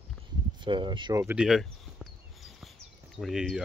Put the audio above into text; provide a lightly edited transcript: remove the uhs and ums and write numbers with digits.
For a short video, we